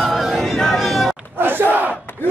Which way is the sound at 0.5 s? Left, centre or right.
Centre.